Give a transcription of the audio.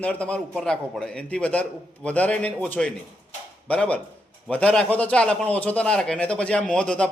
નળ તમારે ઉપર રાખવો પડે, એનાથી વધારે વધારે નહીં, ઓછોય નહીં, બરાબર? વધારે રાખો તો ચાલે, પણ ઓછો તો ના રાખે, નહીં તો પછી આ મોં ધોતા.